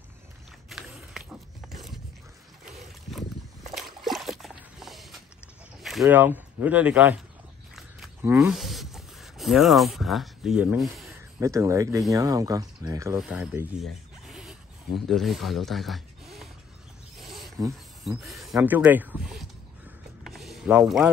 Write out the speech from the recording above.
Vui không? Vui đây đi coi. Ừ? Nhớ không? Hả? Đi về mấy tuần lễ đi nhớ không con? Nè, cái lỗ tai bị gì vậy? Ừ? Đưa đây coi lỗ tai coi. Ừ? Ừ? Ngâm chút đi. Lâu quá.